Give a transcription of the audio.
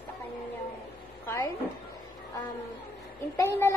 Sa kanyang card. Hintayin na lang.